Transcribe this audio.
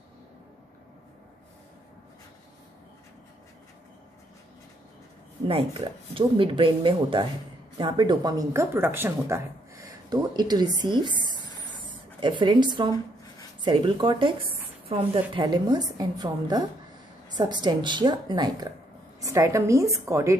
Nigra, जो mid brain में होता है, जहाँ पे डोपामीन का प्रोडक्शन होता है। तो it receives efferents from cerebral cortex, from the thalamus and from the substantia nigra. Striatum means caudate.